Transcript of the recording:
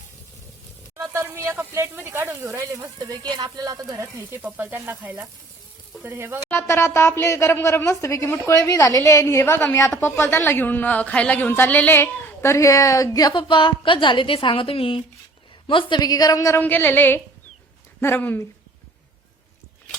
तर मी एका प्लेटमध्ये काढून घेऊ राहिले मस्तपैकी आणि आपल्याला आता घरात न्यायचे पप्पा त्यांना खायला. तर हे बघा, तर आता आपले गरम गरम मस्तपैकी मुटकुळे बी झालेले आहे आणि हे बघा, मी आता पप्पा त्यांना घेऊन खायला घेऊन चाललेले आहे. तर हे घ्या पप्पा, कस झाले ते सांगा तुम्ही. मस्तपैकी गरम गरम केलेले आहे. धरा मम्मी.